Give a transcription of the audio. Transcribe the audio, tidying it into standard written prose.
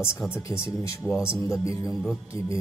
Katı kesilmiş boğazımda bir yumruk gibi.